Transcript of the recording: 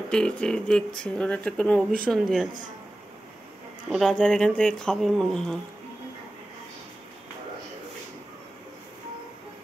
TV দেখছে, ওরা একটা কোনো অভিসন্ধি আছে, ও রাজার এখান থেকে খাবে মনে হয়।